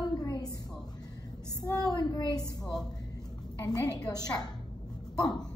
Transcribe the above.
And graceful, slow and graceful, and then it goes sharp. Boom.